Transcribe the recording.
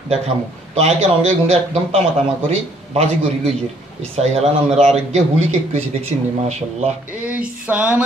দেখামু। তো I can অঙ্গে গুন্ডে একদম তামা তামা করি বাজি করি লইয়ের। এই চাই হেলান আপনারা আরেক হুলি কেক কইছে দেখছেন নি, মাশাআল্লাহ। এই সানা।